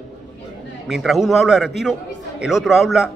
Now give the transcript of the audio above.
Mientras uno habla de retiro, el otro habla